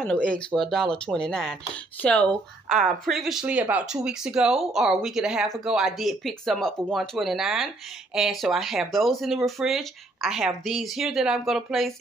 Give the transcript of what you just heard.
No eggs for $1.29. So previously, about 2 weeks ago or a week and a half ago, I did pick some up for $1.29. And so I have those in the refrigerator. I have these here that I'm going to place.